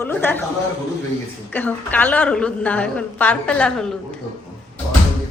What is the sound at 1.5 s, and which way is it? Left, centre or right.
A woman's voice, centre.